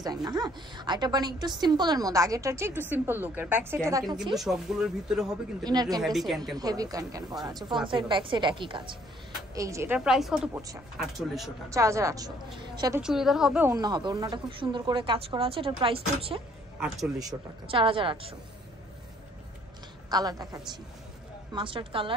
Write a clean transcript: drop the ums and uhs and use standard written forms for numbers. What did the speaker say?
Design না, হ্যাঁ। আর এটা মানে একটু সিম্পলের মধ্যে, আগেরটার চেয়ে একটু সিম্পল লুকের। ব্যাক সাইডটা দেখাচ্ছি, কিন্তু সবগুলোর ভিতরে হবে, কিন্তু inner heavy can can heavy can can করা আছে। Front side back side একই কাজ। এই যে এটার প্রাইস কত পড়ছে? 4800 টাকা। 4800। সাথে চুড়িদার হবে, ওড়না হবে, ওড়নাটা খুব সুন্দর করে কাজ করা আছে। এটার প্রাইস পড়ছে 4800 টাকা। 4800। কালার দেখাচ্ছি, মাস্টার্ড কালার।